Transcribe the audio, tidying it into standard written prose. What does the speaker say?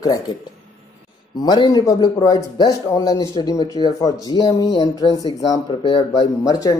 Crack it. Marine Republic provides best online study material for GME entrance exam prepared by Merchant.